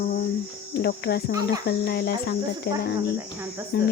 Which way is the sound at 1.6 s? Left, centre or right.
Left.